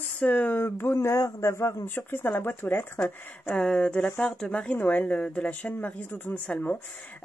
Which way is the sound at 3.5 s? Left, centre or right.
Centre.